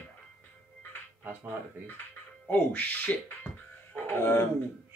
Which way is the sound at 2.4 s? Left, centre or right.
Centre.